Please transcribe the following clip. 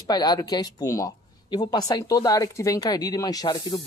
Espalhado aqui a espuma, ó. E vou passar em toda a área que tiver encardida e manchada aqui do